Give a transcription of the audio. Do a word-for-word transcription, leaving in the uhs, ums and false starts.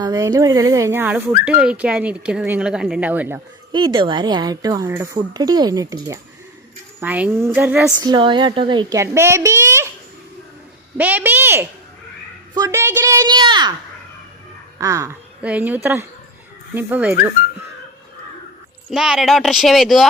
വേല് കഴുകൽ കഴിഞ്ഞ ആള് ഫുഡ് കഴിക്കാനിരിക്കുന്നത് നിങ്ങൾ കണ്ടിട്ടുണ്ടാവുമല്ലോ. ഇതുവരെ ആയിട്ടും അവളുടെ ഫുഡ് അടി കഴിഞ്ഞിട്ടില്ല. ഭയങ്കര സ്ലോ ആട്ടോ കഴിക്കാൻ. Baby, baby, food കഴിക്കൽ കഴിഞ്ഞോ? ആ, കഴിഞ്ഞു ഇത്ര. ഇനിയിപ്പോ വരും. ഇതാരുടെ ഓട്ടോറിക്ഷ വരുവോ?